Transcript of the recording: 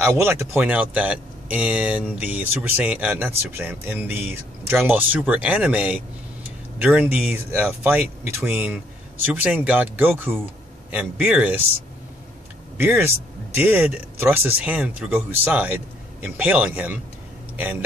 I would like to point out that in the Super Saiyan, not Super Saiyan, in the Dragon Ball Super anime, during the fight between Super Saiyan God Goku and Beerus, Beerus did thrust his hand through Goku's side, impaling him, and